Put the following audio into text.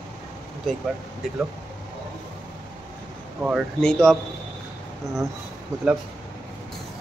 तो एक बार देख लो, और नहीं तो आप मतलब।